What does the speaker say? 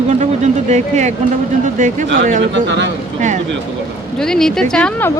ঘন্টা পর্যন্ত দেখে, 1 ঘন্টা পর্যন্ত দেখে পরে হ্যাঁ। যদি নিতে চান।